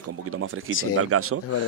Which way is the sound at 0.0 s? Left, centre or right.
Right.